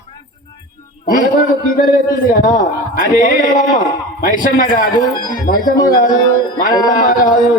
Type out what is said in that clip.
పాల కొరకు కీకలు పెట్టింది కదా. అది మైసమ్మ కాదు. మైసమ్మ కాదు, ఎల్లమ్మ కాదు.